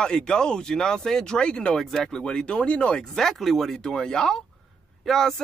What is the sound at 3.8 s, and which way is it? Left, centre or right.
A man's voice, centre.